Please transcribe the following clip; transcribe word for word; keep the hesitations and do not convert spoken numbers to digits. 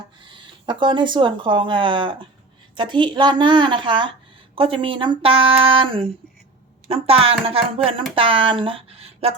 แล้วก็ในส่วนของเอ่อ กะทิราดหน้านะคะ ก็จะมีน้ำตาล น้ำตาลนะคะเพื่อนๆน้ำตาลนะแล้ว